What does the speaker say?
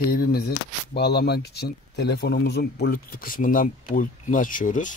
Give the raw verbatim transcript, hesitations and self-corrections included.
Teybimizi bağlamak için telefonumuzun Bluetooth kısmından Bluetooth'unu açıyoruz.